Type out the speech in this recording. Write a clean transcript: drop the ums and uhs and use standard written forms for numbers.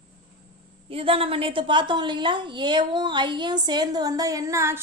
இதுதான் நம்ம நேற்று பார்த்தோம் இல்லைங்களா? ஏவும் ஐயும் சேர்ந்து வந்தால் என்ன?